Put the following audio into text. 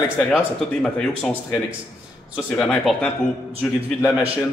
À l'extérieur, c'est tous des matériaux qui sont Strenx. Ça, c'est vraiment important pour durée de vie de la machine.